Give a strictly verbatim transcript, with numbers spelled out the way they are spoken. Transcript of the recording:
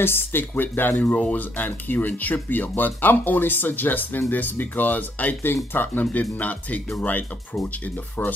Stick with Danny Rose and Kieran Trippier, but I'm only suggesting this because I think Tottenham did not take the right approach in the first